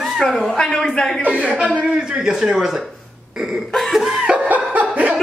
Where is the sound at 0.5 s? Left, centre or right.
Centre.